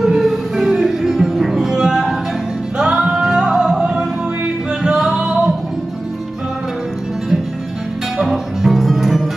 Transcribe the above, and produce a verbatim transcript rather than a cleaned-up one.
I thought we'd been over this.